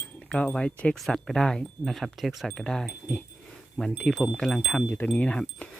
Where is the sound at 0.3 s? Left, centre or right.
Centre.